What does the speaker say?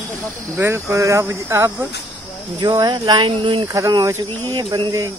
बिल्कुल अब जो है लाइन लूइन खत्म हो चुकी है, ये बंदे।